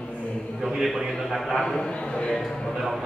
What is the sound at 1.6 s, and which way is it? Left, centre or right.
Speech, centre.